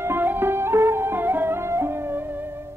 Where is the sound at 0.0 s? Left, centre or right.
Right.